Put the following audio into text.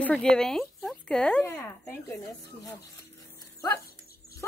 Forgiving. That's good. Yeah, thank goodness we have. What?